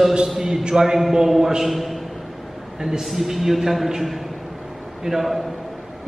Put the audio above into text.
Shows the driving ball washer and the CPU temperature. You know.